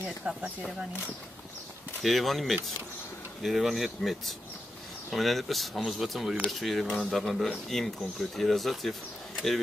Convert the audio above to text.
Հետ կապված Երևանի։ Երևանի մեծ, Երևանի հետ մեծ։ Համենայն դեպս համոզված եմ, որ ի վերջո Երևանը դառնալու է իմ կոնկրետ երազած եւ երևի։